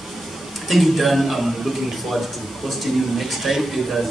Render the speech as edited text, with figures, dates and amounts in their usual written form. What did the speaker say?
Thank you, Dan. I'm looking forward to hosting you next time, either.